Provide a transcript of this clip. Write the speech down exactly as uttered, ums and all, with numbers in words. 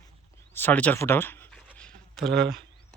साडेचार फुटावर. तर.